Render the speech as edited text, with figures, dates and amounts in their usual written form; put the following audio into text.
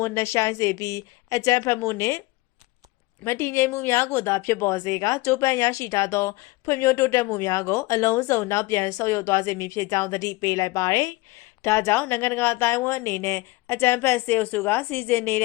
နက်ရှိုင်းစေပြီး အကြမ်းဖက်မှုနှင့် မတည်ငြိမ်မှုများကိုသာ ဖြစ်ပေါ်စေကာ ကြိုးပမ်းရရှိထားသော ဖွံ့ဖြိုးတိုးတက်မှုများကို အလုံးစုံနောက်ပြန်ဆုတ်ယုတ်သွားစေမည်ဖြစ်ကြောင်း သတိပေးလိုက်ပါတယ်။ဒါကြောင့် နိုင်ငံတကာအသိုင်းအဝန်းအနေနဲ့ အကြမ်းဖက်စစ်အုပ်စုက စီစဉ်နေ